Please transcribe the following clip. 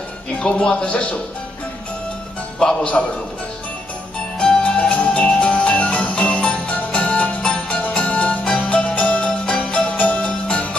¿Y cómo haces eso? Vamos a verlo pues.